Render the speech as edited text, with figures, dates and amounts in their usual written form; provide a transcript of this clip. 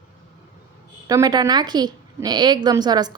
ટમેટાં નાખી ને એકદમ સરસ.